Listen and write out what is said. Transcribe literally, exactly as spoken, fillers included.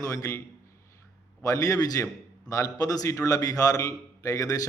എങ്കിൽ വലിയ വിജയം. നാൽപ്പത് സീറ്റുള്ള ബീഹാറിൽ ഏകദേശം.